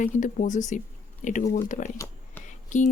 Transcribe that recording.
কিন্তু পজেসিভ, এটুকু বলতে পারি। কিং।